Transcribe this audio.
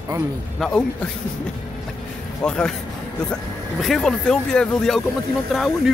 Naomi. Naomi. Wacht even. In het begin van het filmpje wilde je ook al met iemand trouwen. Nu